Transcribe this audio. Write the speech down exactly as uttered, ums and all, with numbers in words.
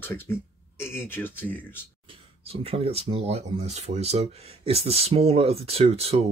Takes me ages to use. So I'm trying to get some light on this for you. So it's the smaller of the two tools.